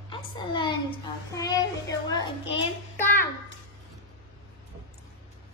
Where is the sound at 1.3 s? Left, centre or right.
Centre.